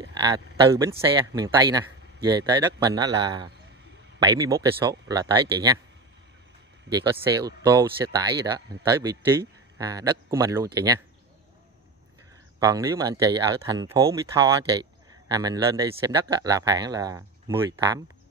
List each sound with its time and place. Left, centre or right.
0.2 s speech: centre
6.9 s speech: centre
12.5 s speech: centre